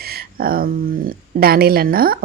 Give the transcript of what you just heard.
Daniel Anna.